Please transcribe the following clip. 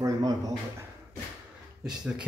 Very mobile, but this is the